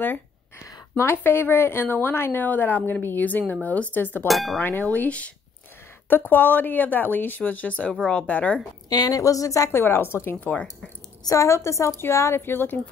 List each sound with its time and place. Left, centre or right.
0.9 s a woman's voice: left
4.3 s speech: centre
4.6 s speech: left
6.0 s a woman's voice: left
8.8 s a woman's voice: left
9.7 s a woman's voice: left
10.4 s speech: left
11.2 s a woman's voice: left